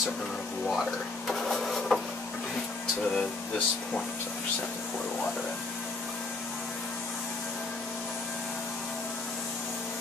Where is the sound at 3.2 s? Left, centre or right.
Centre.